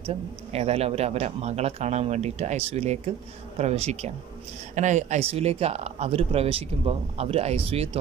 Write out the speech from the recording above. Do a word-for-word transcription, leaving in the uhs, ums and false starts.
ഏതായാലും അവർ അവരെ മകളെ കാണാൻ വേണ്ടിയിട്ട് ഐ സിയുലേക്ക് പ്രവേശിക്കുകയാണ്. അങ്ങനെ ഐ സിയുലേക്ക് അവർ പ്രവേശിക്കുമ്പോൾ അവർ I C U.